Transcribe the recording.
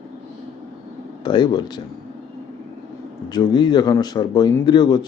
তাই বলছেন, যোগী যখন সর্ব ইন্দ্রিয়।